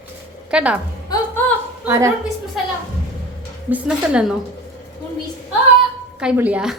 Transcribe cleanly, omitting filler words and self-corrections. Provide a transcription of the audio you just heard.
കേട്ടാ? ആരാ? ബിസിനസ് അല്ലെന്നോ? കൈപൊളിയാ.